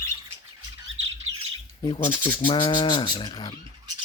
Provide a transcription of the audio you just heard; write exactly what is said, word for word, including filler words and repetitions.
มีความสุขมากนะครับ